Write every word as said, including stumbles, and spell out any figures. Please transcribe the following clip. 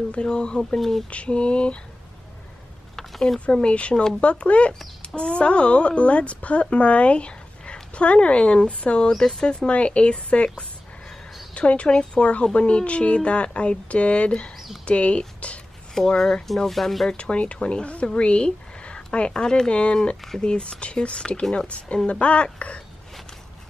Little Hobonichi informational booklet. So let's put my planner in. So this is my A six twenty twenty-four Hobonichi that I did date for November twenty twenty-three. I added in these two sticky notes in the back.